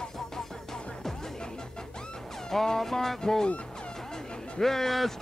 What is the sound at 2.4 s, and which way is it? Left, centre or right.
Speech, centre.